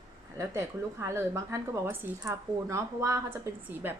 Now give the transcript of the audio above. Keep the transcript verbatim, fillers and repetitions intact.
แล้วแต่คุณลูกค้าเลย บางท่านก็บอกว่าสีคาปูเนาะ เพราะว่าเขาจะเป็นสีแบบ